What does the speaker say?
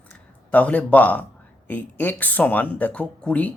তাহলে বা এই এক্স সমান দেখো 20।